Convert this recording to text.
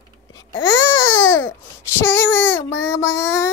Ugh, shut up, Mama.